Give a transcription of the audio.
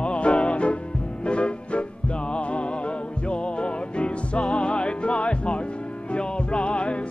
Now you're beside my heart, your eyes.